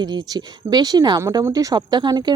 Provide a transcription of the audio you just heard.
দিচ্ছি। বেশি না, মোটামুটি সপ্তাহখানেকের।